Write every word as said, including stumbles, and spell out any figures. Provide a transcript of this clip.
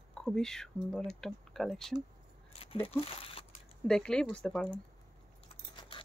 খুবই সুন্দর একটা কালেকশন, দেখুন, দেখলেই বুঝতে পারবেন।